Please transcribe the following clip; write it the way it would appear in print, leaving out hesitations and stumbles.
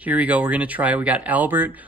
Here we go. We're going to try. We got Albert.